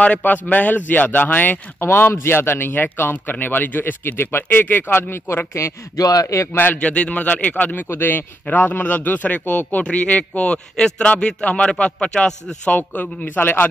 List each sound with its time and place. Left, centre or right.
0.0 s a man's voice: left
5.9 s speech: left
6.5 s a man's voice: left; by 12.5 s centre
12.6 s a man's voice: left